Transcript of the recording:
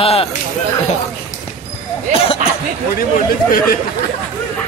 मुडी मोडली.